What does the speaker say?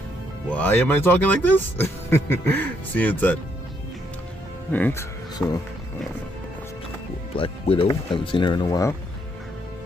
Why am I talking like this? See you inside. Alright, so Black Widow, haven't seen her in a while.